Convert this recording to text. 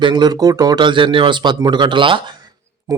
బెంగళూరుకు total journey hours 13 గంటల.